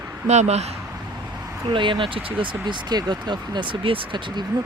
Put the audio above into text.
Mama króla Jana III Sobieskiego, Teofila Sobieska, czyli wnuczka.